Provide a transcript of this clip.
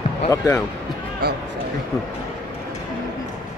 Duck down. Oh, sorry.